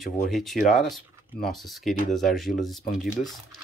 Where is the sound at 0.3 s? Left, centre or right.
Centre.